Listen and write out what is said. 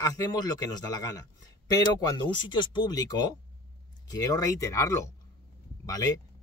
Hacemos lo que nos da la gana. Pero cuando un sitio es público, quiero reiterarlo, ¿vale?